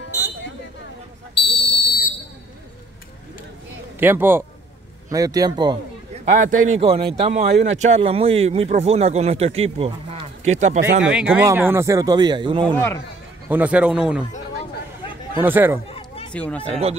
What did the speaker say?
Tiempo, medio tiempo. Ah, técnico, necesitamos ahí una charla muy, muy profunda con nuestro equipo. ¿Qué está pasando? Venga, venga, ¿Cómo vamos? 1-0 todavía. 1-1. 1-0, 1-1. 1-0. Sí, 1-0.